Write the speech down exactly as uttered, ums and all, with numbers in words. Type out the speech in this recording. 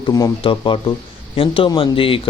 కుటుంబంతో పాటు ఎంతోమంది.